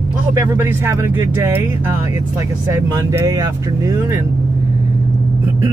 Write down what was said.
I hope everybody's having a good day. It's, like I said, Monday afternoon, and